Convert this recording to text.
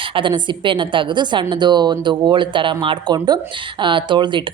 ಅದನ್ನು ಸಿಪ್ಪೆಯನ್ನು ತೆಗೆದು ಸಣ್ಣದು ಒಂದು ಹೋಳು ಥರ ಮಾಡಿಕೊಂಡು ತೊಳೆದಿಟ್ಟು.